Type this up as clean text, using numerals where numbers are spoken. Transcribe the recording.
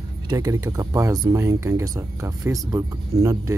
Si tawi kadi ka page Mahen ka Ngesa ka Facebook, nodde.